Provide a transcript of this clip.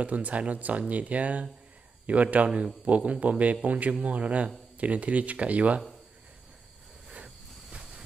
Tuần sai nó chọn nhị thế yếu ở trong nửa bộ cũng bộ bê bông chim mua đó nè, cho nên thì chỉ cả yếu.